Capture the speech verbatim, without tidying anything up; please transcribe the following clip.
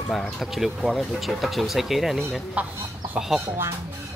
បាទទឹកជ្រលក់គាត់ដូចជាទឹកជ្រលក់ស្អីគេដែរនេះណាប្រហុក។